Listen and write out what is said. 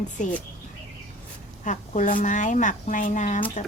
เศษ ผักผลไม้หมักในน้ำกับ